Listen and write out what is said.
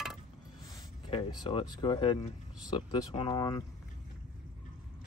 Okay, so let's go ahead and slip this one on.